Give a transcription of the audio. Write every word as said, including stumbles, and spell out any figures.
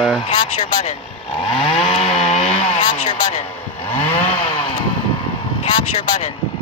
Capture button. Capture button. Capture button.